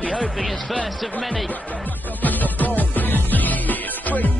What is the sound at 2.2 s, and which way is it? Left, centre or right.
Music, left.